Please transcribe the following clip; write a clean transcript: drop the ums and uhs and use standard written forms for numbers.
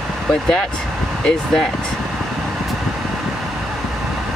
But that is that.